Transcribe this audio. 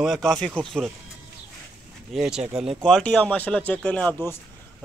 हुए हैं, काफ़ी खूबसूरत। ये चेक कर लें क्वालिटी आप माशाल्लाह चेक कर लें आप दोस्त।